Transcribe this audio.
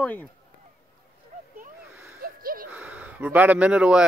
We're about a minute away.